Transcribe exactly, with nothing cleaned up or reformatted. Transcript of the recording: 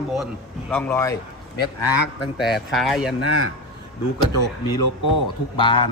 บนร่องรอยเม็ดอาร์คตั้งแต่ท้ายยันหน้า ดูกระจกมีโลโก้ทุกบาน